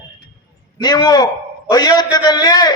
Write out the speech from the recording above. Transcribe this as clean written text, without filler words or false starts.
ನೀವು ಅಯೋಧ್ಯೆಯಲ್ಲಿ.